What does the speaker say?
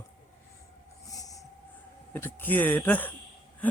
এটা কি এটা?